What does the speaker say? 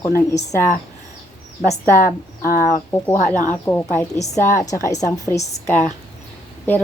Ako ng isa. Basta kukuha lang ako kahit isa at saka isang friska. Pero